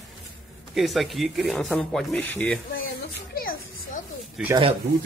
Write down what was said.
Porque isso aqui criança não pode mexer. Mas eu não sou criança, sou adulto. Tu já é adulto.